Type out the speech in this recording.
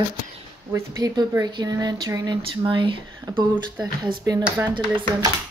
With people breaking and entering into my abode, that has been a vandalism.